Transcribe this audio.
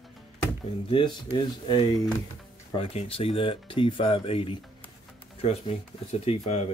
And this is a, probably can't see that, T580. Trust me, it's a T580.